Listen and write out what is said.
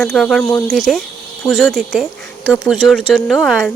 বাবার মন্দিরে পুজো দিতে। তো পুজোর জন্য।